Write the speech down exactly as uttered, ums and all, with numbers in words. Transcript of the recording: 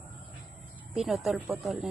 Pinutol-putol na.